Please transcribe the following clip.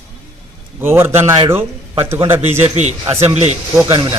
Govardhan Naidu, Pattikonda BJP assembly co convener.